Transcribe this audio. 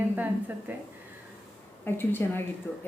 ಅಂತ ಅನ್ಸುತ್ತೆ. ಆ್ಯಕ್ಚುಲಿ ಚೆನ್ನಾಗಿತ್ತು.